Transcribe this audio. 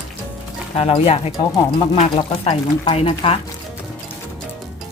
ถ้าเราอยากให้เขาหอมมากๆ เราก็ใส่ลงไปนะคะ